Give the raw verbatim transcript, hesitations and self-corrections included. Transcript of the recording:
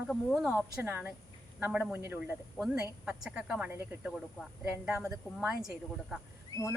നമുക്ക് മൂന്ന് ഓപ്ഷനാണ് നമ്മുടെ മുന്നിലുള്ളത്. ഒന്ന്, പച്ചക്കക്ക മണ്ണിലേക്ക് ഇട്ട് കൊടുക്കുക. രണ്ടാമത് കുമ്മായം ചെയ്ത് കൊടുക്കുക. മൂന്നാ.